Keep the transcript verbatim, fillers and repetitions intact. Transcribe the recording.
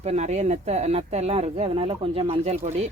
இப்போ நிறைய நெத்த நத்தெல்லாம் இருக்குது. அதனால் கொஞ்சம் மஞ்சள் பொடி.